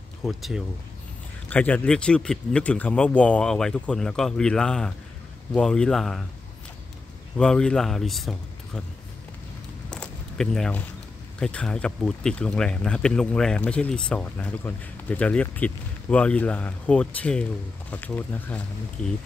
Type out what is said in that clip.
Hotel ใครจะเรียกชื่อผิดนึกถึงคำว่าวอเอาไว้ทุกคนแล้วก็รีล่าวอริลาวาริลารีสอร์ททุกคน เป็นแนว คล้ายๆกับบูติกโรงแรมนะฮะเป็นโรงแรมไม่ใช่รีสอร์ทนะทุกคน เดี๋ยวจะเรียกผิดวาริลา Hotel ขอโทษนะคะเมื่อกี้